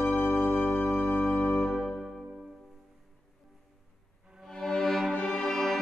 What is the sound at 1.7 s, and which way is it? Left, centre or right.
Music, centre.